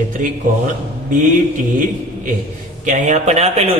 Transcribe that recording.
ત્રિકોણ BTA, કે અહીંયા આપણને આપેલું.